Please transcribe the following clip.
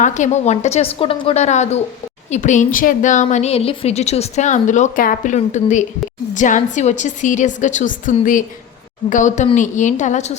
నాకేమో వంట చేసుకోవడం కూడా రాదు. ఇప్పుడు ఏం చేద్దామని వెళ్ళి ఫ్రిడ్జ్ చూస్తే అందులో క్యాపిల్ ఉంటుంది. ఝాన్సీ వచ్చి సీరియస్గా చూస్తుంది గౌతమ్ని. ఏంటి అలా?